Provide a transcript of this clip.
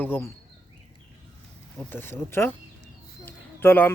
গম উঠতেছে, বুঝছো? চলো।